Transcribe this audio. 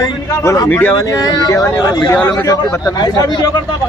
बोलो मीडिया वाले, मीडिया वाले, मीडिया वालों के साथ भी बदतमीजी। वीडियो करता।